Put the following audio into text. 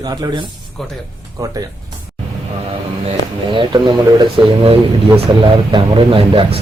നാട്ടിലെവിടെയാണ്? കോട്ടയം. കോട്ടയം. മെയിനായിട്ടും നമ്മളിവിടെ ചെയ്യുന്നത് DSLR ക്യാമറയും അതിന്റെ.